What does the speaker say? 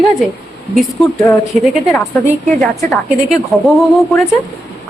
ঠিক আছে, বিস্কুট খেতে খেতে রাস্তা দিয়ে কে যাচ্ছে তাকে দেখে ঘ ঘ ঘ করেছে।